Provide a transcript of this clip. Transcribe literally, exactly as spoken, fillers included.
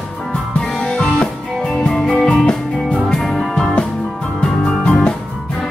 (no speech)